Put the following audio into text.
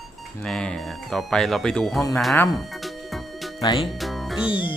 แน่ ต่อไปเราไปดูห้องน้ำไหนอี